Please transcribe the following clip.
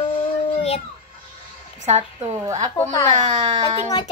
Satu, aku menang.